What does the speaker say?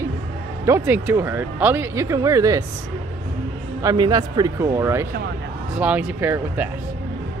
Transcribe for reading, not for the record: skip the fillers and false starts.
Don't think too hard. You can wear this. I mean, that's pretty cool, right? Come on now. As long as you pair it with that.